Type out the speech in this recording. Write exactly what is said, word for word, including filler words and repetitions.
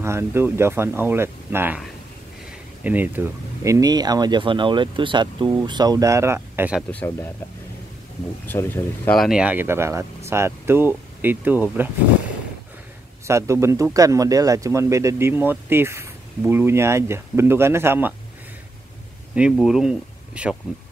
Hantu Javan Owlet. Nah, ini tuh. Ini sama Javan Owlet tuh satu saudara, eh satu saudara. Bu, sorry sorry, salah nih ya, kita ralat. Satu itu berapa? Satu bentukan modelnya, cuman beda di motif bulunya aja. Bentukannya sama. Ini burung shock.